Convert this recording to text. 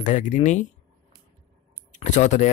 Kayak gini nih. So